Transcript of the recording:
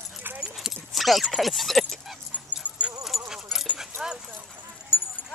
Sounds kind of sick.